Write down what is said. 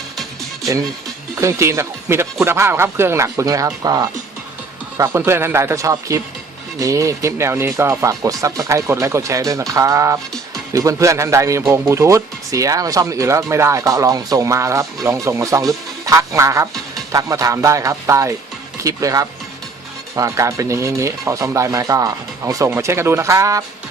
เป็นเครื่องจีนแต่มีแต่คุณภาพครับ เครื่องหนักปึงนะครับ ก็ ฝากเพื่อนๆท่านใดถ้าชอบคลิปนี้คลิปแนวนี้ก็ฝากกด subscribe กดไลค์กดแชร์ด้วยนะครับ หรือเพื่อนๆท่านใดมีลำโพงบลูทูธเสียมาซ่อมที่อื่นแล้วไม่ได้ก็ลองส่งมาครับ ลองส่งมาซ่อมหรือทักมาครับ ทักมาถามได้ครับ ใต้คลิปเลยครับ ว่าการเป็นอย่างนี้อย่างนี้ พอซ่อมได้ไหมก็ลองส่งมาเช็คกันดูนะครับ